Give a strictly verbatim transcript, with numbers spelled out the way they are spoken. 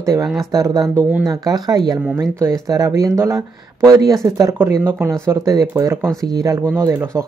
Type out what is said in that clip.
Te van a estar dando una caja y al momento de estar abriéndola podrías estar corriendo con la suerte de poder conseguir alguno de los objetos.